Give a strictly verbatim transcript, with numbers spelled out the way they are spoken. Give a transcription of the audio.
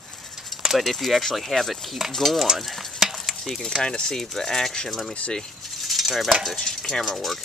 But if you actually have it keep going, so you can kind of see the action. Let me see. Sorry about the camera work.